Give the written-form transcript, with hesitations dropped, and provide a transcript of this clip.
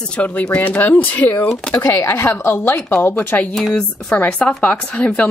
This is totally random too. Okay, I have a light bulb, which I use for my softbox when I'm filming.